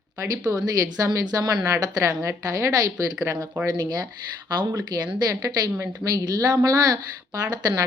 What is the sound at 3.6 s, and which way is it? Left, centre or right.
Speech, right.